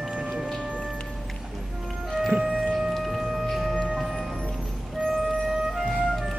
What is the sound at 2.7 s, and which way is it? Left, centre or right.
Music, centre.